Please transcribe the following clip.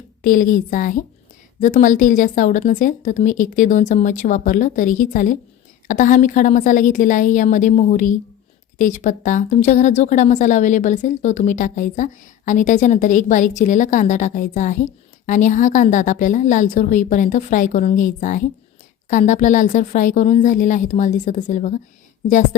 तेल घ्यायचं आहे. जर तुम्हाला तेल जास्त आवडत नसेल तर तुम्ही 1 ते 2 चम्मच वापरलं तरीही चालेल. आता हा मी खडा मसाला घेतलेला आहे. यामध्ये मोहरी, तेजपत्ता, तुमच्या घरात जो खडा मसाला अवेलेबल असेल तो तुम्ही टाकायचा आणि त्याच्यानंतर एक बारीक चिरलेला कांदा टाकायचा आहे आणि हा कांदा आता आपल्याला लालसर होईपर्यंत फ्राय करून घ्यायचा आहे. कांदा आपला लालसर फ्राय करून झालेला आहे, तुम्हाला दिसत असेल बघा. जास्त.